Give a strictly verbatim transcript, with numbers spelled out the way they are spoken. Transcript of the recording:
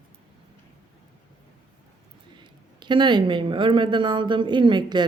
Kenar ilmeğimi örmeden aldım. İlmekleri